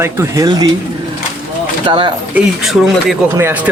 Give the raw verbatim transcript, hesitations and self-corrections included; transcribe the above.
একটু হেলদি, তারা এই সুড়ঙ্গ দিয়ে কখনোই আসতে।